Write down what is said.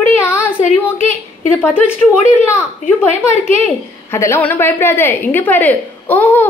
அப்படியா, சரி ஓகே, இதை பத்த வச்சுட்டு ஓடிடலாம். ஐயோ பயமா இருக்கே. அதெல்லாம் ஒன்றும் பயப்படாத, இங்க பாரு. ஓஹோ.